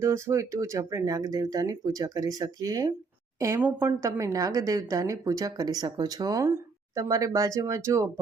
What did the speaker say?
દોષ હોય તો જ આપણે નાગદેવતાની પૂજા કરી શકીએ. એમાં પણ તમે નાગદેવતાની પૂજા કરી શકો છો. તમારે બાજુમાં જો.